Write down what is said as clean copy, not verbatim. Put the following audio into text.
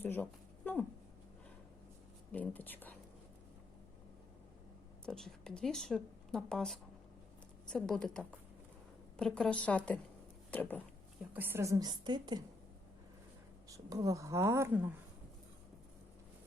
Ланцюжок. Ну, ленточка. Тож їх підвішую на Пасху. Це буде так прикрашати. Треба якось розмістити, щоб було гарно.